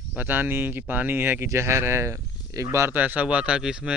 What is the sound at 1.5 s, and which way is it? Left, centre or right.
Speech, right.